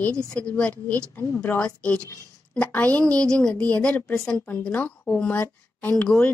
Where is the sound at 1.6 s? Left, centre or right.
Centre.